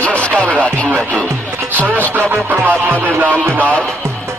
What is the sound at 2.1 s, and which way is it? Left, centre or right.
Speech, right.